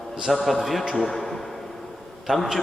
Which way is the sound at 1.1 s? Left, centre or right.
Centre.